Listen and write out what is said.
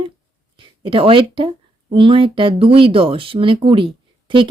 এটা অয়েরটা, উঙয়েরটা 2 10 মানে 20 থেকে।